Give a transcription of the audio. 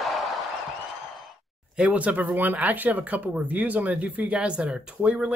Hey, what's up, everyone? I actually have a couple reviews I'm going to do for you guys that are toy related.